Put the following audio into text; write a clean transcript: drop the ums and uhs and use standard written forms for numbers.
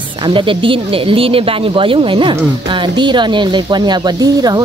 हामीले त्यो लिने बानी भयौँ होइन, दिइरहनेले पनि अब दिइरहो।